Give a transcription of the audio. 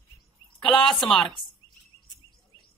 Class marks.